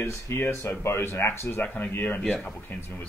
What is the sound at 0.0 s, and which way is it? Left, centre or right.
Speech, left.